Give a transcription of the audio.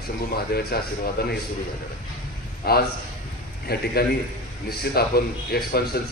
शंभू महादेवाच्या आशीर्वादाने हे सुरू झालेलं आहे. आज या ठिकाणी निश्चित आपण एक्सपान्शन.